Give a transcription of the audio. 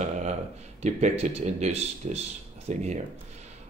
depicted in this thing here.